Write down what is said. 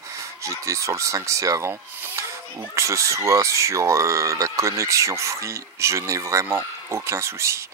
J'étais sur le 5C avant, ou que ce soit sur la connexion Free, je n'ai vraiment aucun souci.